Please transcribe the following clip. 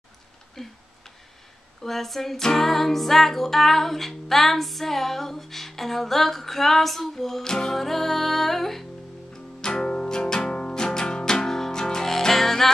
Well, sometimes I go out by myself and I look across the water. And I